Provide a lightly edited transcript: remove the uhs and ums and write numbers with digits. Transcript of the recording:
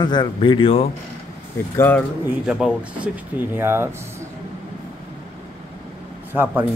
Another video, a girl is about 16 years, suffering.